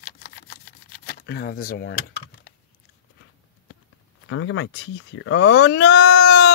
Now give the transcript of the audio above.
No, this doesn't work. Let me get my teeth here. Oh no!